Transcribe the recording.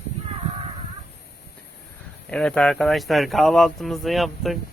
Evet arkadaşlar, kahvaltımızı yaptık.